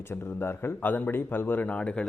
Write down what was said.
சென்றிருந்தார்கள். அதன்படி பல்வேறு நாடுகள்.